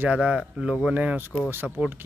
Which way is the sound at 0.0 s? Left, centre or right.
Centre.